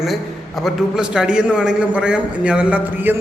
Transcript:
അപ്പോൾ 2+ സ്റ്റഡി എന്ന് വേണമെങ്കിലും പറയാം, ഇനി അതല്ല 3 എന്ന്.